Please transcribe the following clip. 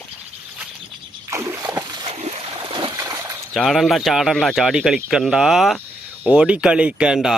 ചാടണ്ട ചാടണ്ട, ചാടി കളിക്കണ്ട, ഓടിക്കളിക്കണ്ട.